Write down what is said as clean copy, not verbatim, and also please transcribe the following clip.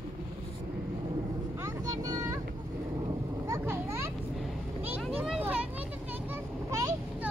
I'm gonna. Okay, let's make anyone help me to make a okay?